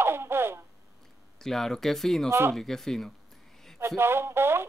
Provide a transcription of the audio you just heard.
Un boom. Claro, qué fino, Zuli, qué fino. Fue todo un boom.